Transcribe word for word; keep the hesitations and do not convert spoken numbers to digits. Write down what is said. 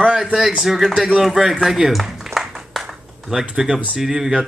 All right, thanks. We're gonna take a little break. Thank you. If you'd like to pick up a C D, we got.